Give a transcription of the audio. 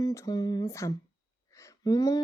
종삼. 물.